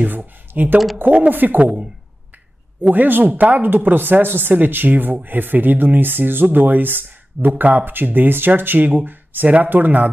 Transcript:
Então, como ficou? O resultado do processo seletivo, referido no inciso 2 do caput deste artigo, será tornado